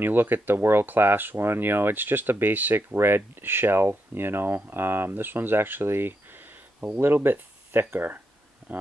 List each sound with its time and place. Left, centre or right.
0.0 s speech: right
3.0 s speech: right
8.6 s a sound: right